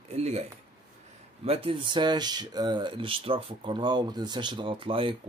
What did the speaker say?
اللي جاية. ما تنساش الاشتراك في القناة، وما تنساش تضغط like.